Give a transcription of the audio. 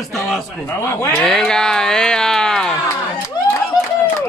Tabasco. Venga, ea.